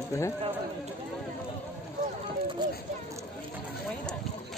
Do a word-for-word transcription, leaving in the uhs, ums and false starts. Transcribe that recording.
है।